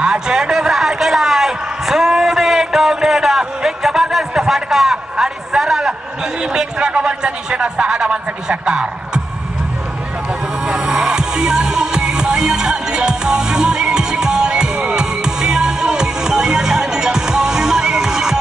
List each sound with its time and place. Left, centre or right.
0.0 s a sound: centre
6.4 s a man's voice: centre
10.7 s music: centre